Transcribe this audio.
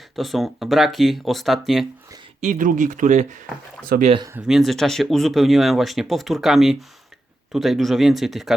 To są braki ostatnie. I drugi, który sobie w międzyczasie uzupełniłem właśnie powtórkami. Tutaj dużo więcej tych kart.